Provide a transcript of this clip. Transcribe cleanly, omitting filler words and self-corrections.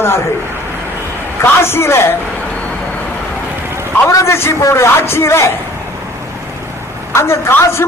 காசியில அவுரங்கசீப்புடைய ஆட்சியில அங்க காசி.